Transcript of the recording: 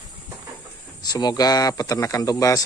Semoga peternakan domba